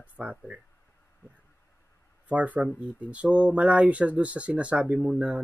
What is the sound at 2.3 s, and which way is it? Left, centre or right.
Speech, right.